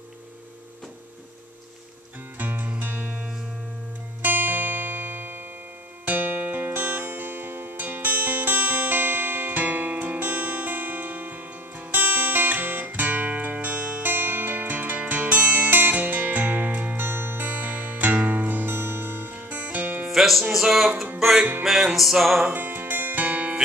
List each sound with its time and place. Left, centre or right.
2.3 s music: right
20.1 s music: centre
22.5 s music: right